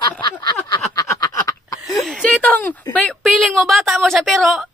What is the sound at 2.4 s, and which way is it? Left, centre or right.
Speech, left.